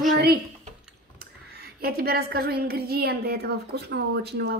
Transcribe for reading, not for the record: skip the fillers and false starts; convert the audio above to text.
Смотри, я тебе расскажу ингредиенты этого вкусного очень лаваша.